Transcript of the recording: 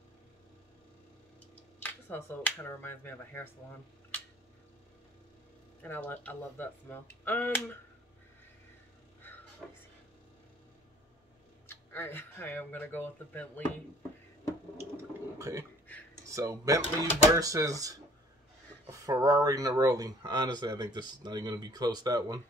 This also kind of reminds me of a hair salon. And I love that smell. Let me see. All right, I am going to go with the Bentley. Okay. So Bentley versus Ferrari Neroli. Honestly, I think this is not even going to be close, that one.